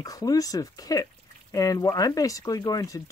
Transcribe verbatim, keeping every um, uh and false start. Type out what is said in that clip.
Inclusive kit. And what I'm basically going to